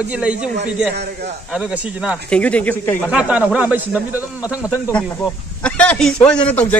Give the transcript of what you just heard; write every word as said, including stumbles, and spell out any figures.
ꯂꯩꯁꯦ ꯑꯃꯨꯛ ꯄꯤꯒꯦ ꯑꯗꯨꯒ ꯁꯤꯁꯤꯅ Thank you, thank you. ꯃꯈꯥ ꯇꯥꯅ ꯍꯨꯔꯥꯟꯕꯩ ꯁꯤꯟꯐꯝꯁꯤꯗ ꯑꯗꯨꯝ ꯃꯊꯪ ꯃꯊꯪ ꯇꯧꯕꯤꯌꯨꯀꯣ꯫ ꯑꯩ ꯁꯣꯏꯗꯅ ꯇꯧꯖꯒꯦ꯫